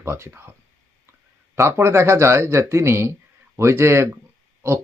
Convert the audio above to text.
নির্বাচিত হন। তারপরে দেখা যায় যে তিনি ওই যে